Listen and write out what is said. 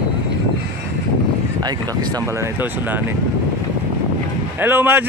Ay, Pakistan pala na ito, Sudani. Hello, Maji!